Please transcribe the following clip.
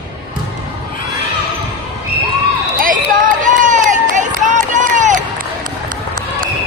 Ace all day! Ace all day!